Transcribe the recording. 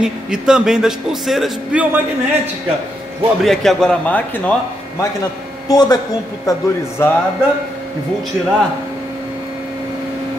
E também das pulseiras biomagnética. Vou abrir aqui agora a máquina, ó, máquina toda computadorizada, e vou tirar.